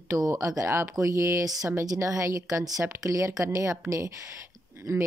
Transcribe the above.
तो अगर आपको ये समझना है, ये कंसेप्ट क्लियर करने अपने।